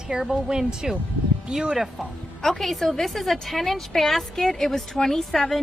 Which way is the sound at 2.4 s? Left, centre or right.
Centre.